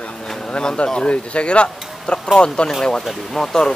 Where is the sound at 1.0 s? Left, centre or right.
Left.